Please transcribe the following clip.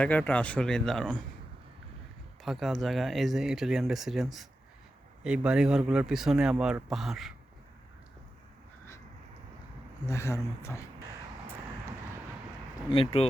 জায়গাটা আসলে দারুণ, ফাঁকা জায়গা। এই যে ইটালিয়ান রেসিডেন্স, এই বাড়িঘরগুলোর পিছনে আবার পাহাড়, দেখার মতো। আমি একটু।